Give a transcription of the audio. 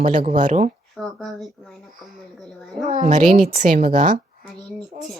కొమ్ములగువారు స్వాభావికమైన కొమ్ములు గలవారు మరీ నిశ్చయముగా మరీ నిశ్చయం.